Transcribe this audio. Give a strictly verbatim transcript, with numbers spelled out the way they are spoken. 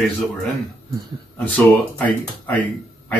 That we're in. Mm-hmm. And so I, I, I